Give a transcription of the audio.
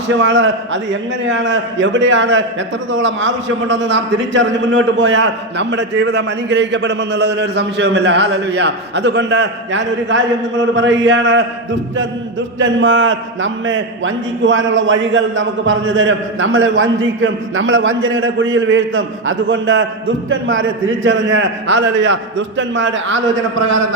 ആവശ്യമാണ്. അത് എങ്ങനെയാണ്, എവിടെയാണ്, എത്രത്തോളം ആവശ്യമുണ്ടെന്ന് നാം തിരിച്ചറിഞ്ഞ് മുന്നോട്ട് പോയാൽ നമ്മുടെ ജീവിതം അനുഗ്രഹിക്കപ്പെടുമെന്നുള്ളതിനൊരു സംശയവുമില്ല. ഹല്ലേലൂയ. അതുകൊണ്ട് ഞാനൊരു കാര്യം നിങ്ങളോട് പറയുകയാണ്. ദുഷ്ടന്മാർ നമ്മെ വഞ്ചിക്കുവാനുള്ള വഴികൾ നമുക്ക് പറഞ്ഞു തരും. നമ്മളെ വഞ്ചിക്കും, നമ്മളെ വഞ്ചനയുടെ കുഴിയിൽ വീഴ്ത്തും. അതുകൊണ്ട് ദുഷ്ടന്മാരെ തിരിച്ചറിഞ്ഞ്, ഹല്ലേലൂയ, ദുഷ്ടന്മാരുടെ ആലോചന പ്രകാരം.